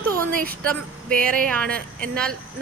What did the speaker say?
തോന്നുന്ന ഇഷ്ടം വേറെയാണ്. എന്നാൽ.